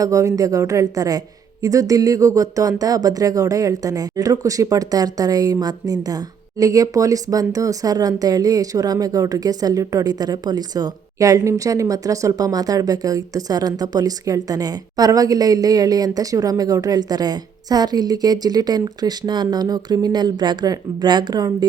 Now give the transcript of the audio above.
ಗೋವಿಂದೇಗೌಡರು ಹೇಳ್ತಾರೆ. ಇದು ದಿಲ್ಲಿಗೂ ಗೊತ್ತು ಅಂತ ಭದ್ರೇಗೌಡ ಹೇಳ್ತಾನೆ. ಎಲ್ಲರೂ ಖುಷಿ ಪಡ್ತಾ ಇರ್ತಾರೆ ಈ ಮಾತಿನಿಂದ. ಅಲ್ಲಿಗೆ ಪೊಲೀಸ್ ಬಂದು ಸರ್ ಅಂತ ಹೇಳಿ ಶಿವರಾಮೇಗೌಡರಿಗೆ ಸಲ್ಯೂಟ್ ಹೊಡಿತಾರೆ ಪೊಲೀಸು. 2 ನಿಮಿಷ ನಿಮ್ಮ ಹತ್ರ ಸ್ವಲ್ಪ ಮಾತಾಡಬೇಕಾಗಿತ್ತು ಸರ್ ಅಂತ ಪೊಲೀಸ್ ಕೇಳ್ತಾನೆ. ಪರವಾಗಿಲ್ಲ, ಇಲ್ಲೇ ಹೇಳಿ ಅಂತ ಶಿವರಾಮೇಗೌಡರು ಹೇಳ್ತಾರೆ. ಸರ್, ಇಲ್ಲಿಗೆ ಜಿಲಿಟನ್ ಕೃಷ್ಣ ಅನ್ನೋನು ಕ್ರಿಮಿನಲ್ ಬ್ಯಾಕ್ಗ್ರೌಂಡ್.